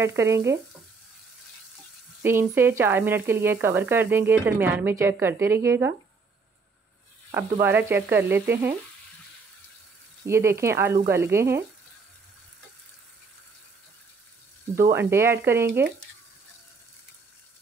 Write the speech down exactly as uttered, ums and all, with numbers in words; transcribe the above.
Add करेंगे। तीन से चार मिनट के लिए कवर कर देंगे। दरमियान में चेक करते रहिएगा। अब दोबारा चेक कर लेते हैं। ये देखें, आलू गल गए हैं। दो अंडे ऐड करेंगे।